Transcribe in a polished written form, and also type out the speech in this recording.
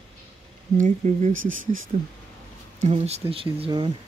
Micro versus system. ئەوە شتێکی جوان.